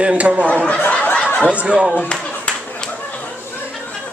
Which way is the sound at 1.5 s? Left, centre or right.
Right.